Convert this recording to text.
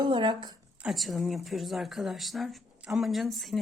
Olarak açılım yapıyoruz arkadaşlar. Amacın senin.